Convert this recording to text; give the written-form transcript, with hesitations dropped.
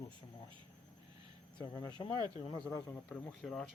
Ось. Це ви нажимаєте, і воно зразу напряму херачить.